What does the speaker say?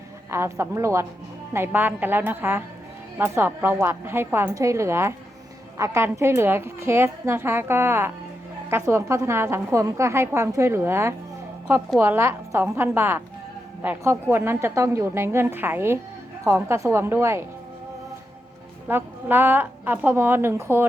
สำรวจในบ้านกันแล้วนะคะ มาสอบประวัติให้ความช่วยเหลือ อาการช่วยเหลือเคสนะคะ ก็ กระทรวงพัฒนาสังคมก็ให้ความช่วยเหลือ ครอบครัวละ 2,000 บาท แต่ครอบครัวนั้นจะต้องอยู่ในเงื่อนไขของกระทรวงด้วย แล้วอพม1คน